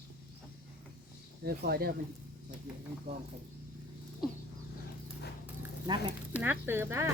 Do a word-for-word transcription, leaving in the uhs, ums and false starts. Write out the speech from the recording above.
เออคอยเด้อมันคอยเสียมันกองไป นักไหม นักเติบได้